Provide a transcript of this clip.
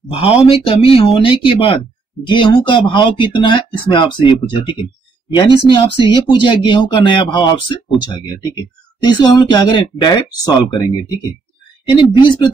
भाव में कमी होने के बाद गेहूं का भाव कितना है, इसमें आपसे ये पूछा, ठीक है। यानी इसमें आपसे ये पूछा गेहूं का नया भाव आपसे पूछा गया, ठीक है। तो इसको हम लोग क्या करें, डायरेक्ट सॉल्व करेंगे, ठीक है। यानी 20%